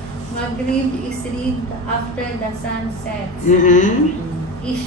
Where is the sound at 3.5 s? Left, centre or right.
Left.